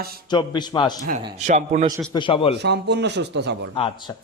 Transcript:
24 মাস। হ্যাঁ। সম্পূর্ণ সুস্থ সবল? সম্পূর্ণ সুস্থ সবল। আচ্ছা।